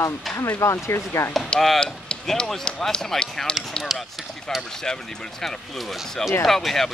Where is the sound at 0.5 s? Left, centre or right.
Left.